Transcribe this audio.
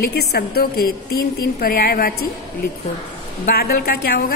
लिखित शब्दों के 3-3 पर्यायवाची लिखो। बादल का क्या होगा?